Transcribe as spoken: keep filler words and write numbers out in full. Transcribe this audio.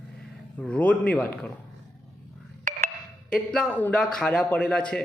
રોડની વાત કરો, એટલા ઊંડા ખાડા પડેલા છે.